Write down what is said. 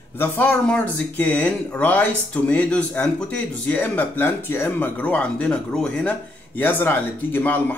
The farmers can rice, tomatoes and potatoes. يا اما plant يا اما grow. عندنا grow هنا يزرع اللي بتيجي مع.